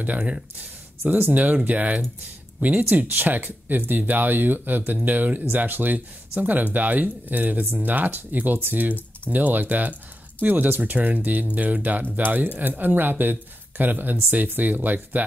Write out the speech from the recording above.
Down here. So this node guy, we need to check if the value of the node is actually some kind of value, and if it's not equal to nil like that, we will just return the node.value and unwrap it kind of unsafely like that.